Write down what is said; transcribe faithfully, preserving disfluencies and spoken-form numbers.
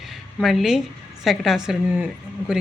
మళ్ళీ శకటాసురుని గురించి.